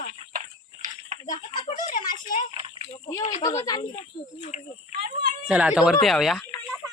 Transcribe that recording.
चला, आता वरती जाऊया.